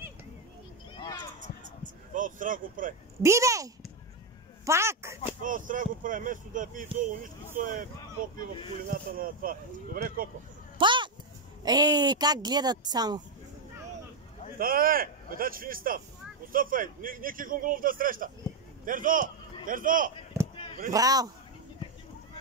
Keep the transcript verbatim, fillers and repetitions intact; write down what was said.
Това от страх го прави. Бибе! Пак! Това от страх го прави. Вместо да би долу ниско, той е попи в колената на това. Добре, Коко. Пак! Ей, как гледат само. Ставай! Бе, Дачев не став. Остъпвай. Ники Гунгалов да среща. Терзо! Терзо! Браво!